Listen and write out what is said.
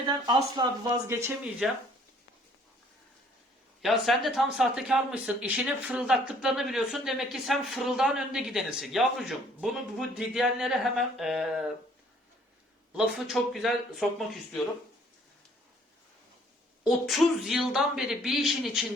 Asla vazgeçemeyeceğim. Ya sen de tam sahtekarmışsın. İşinin fırıldaklıklarını biliyorsun. Demek ki sen fırıldağın önde gidenisin. Yavrucuğum, bunu bu diyenlere hemen lafı çok güzel sokmak istiyorum. 30 yıldan beri bir işin içinde.